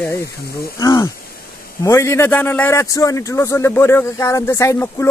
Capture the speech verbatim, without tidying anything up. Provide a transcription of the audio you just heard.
है हाम्रो मै लिन जान लागिरहेको छु। अनि ठुलो छोरले बोरेको कारण चाहिँ साइडमा कुलो।